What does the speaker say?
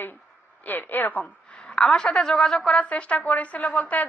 এরকম। আমার সাথে যোগাযোগ করার চেষ্টা করেছিল বলতে।